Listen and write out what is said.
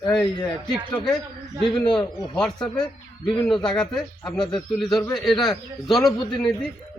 এই টিকটকে, বিভিন্ন হোয়াটসঅ্যাপে, বিভিন্ন জায়গাতে আপনাদের তুলে ধরবে। এটা জনপ্রতিনিধি।